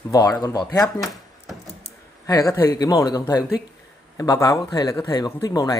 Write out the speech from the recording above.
Vỏ lại còn vỏ thép nhé. Hay là các thầy cái màu này các thầy không thích. Em báo cáo các thầy là các thầy mà không thích màu này.